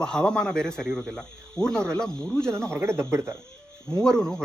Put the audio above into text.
ಹವಾಮಾನ ಬೇರೆ ಸರಿ ಇರೋದಿಲ್ಲ. ಊರಿನವರೆಲ್ಲ ಮೂರೂ ಜನನ ಹೊರಗಡೆ ದಬ್ಬಿಡ್ತಾರೆ. ಮೂವರು.